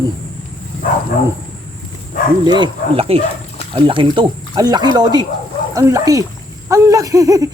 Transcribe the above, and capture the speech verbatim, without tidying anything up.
Mm. Huli. Ang laki. Ang laki nito. Ang laki, Lodi. Ang laki. Ang laki.